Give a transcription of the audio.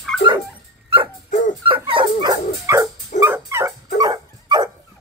(no speech)